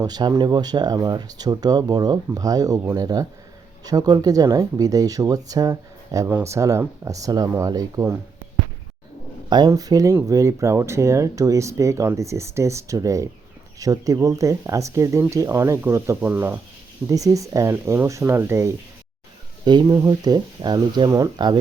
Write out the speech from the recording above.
সামনে বসা আমার ছোট বড় ভাই ও বোনেরা, সকলকে জানাই বিদায়ী শুভেচ্ছা এবং সালাম। আসসালামু আলাইকুম। I am feeling very proud here to speak on this stage today. সত্যি বলতে আজকের দিনটি অনেক গুরুত্বপূর্ণ। This is an emotional day. এই মুহূর্তে আমি যেমন আবেগ।